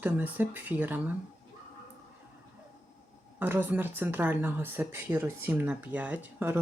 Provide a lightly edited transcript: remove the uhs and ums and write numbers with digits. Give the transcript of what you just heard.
Сапфірами. Розмір центрального сапфіру 7 на 5.